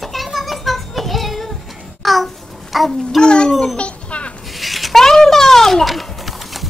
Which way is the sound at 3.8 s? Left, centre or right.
Left.